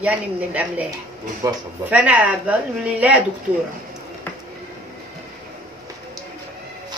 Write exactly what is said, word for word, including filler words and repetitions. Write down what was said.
يعني من الأملاح. والبصل برضه. فأنا بقول لي لا يا دكتورة.